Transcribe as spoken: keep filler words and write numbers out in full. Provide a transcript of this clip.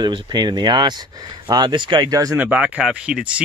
It was a pain in the ass. Uh, this guy does in the back have heated seats.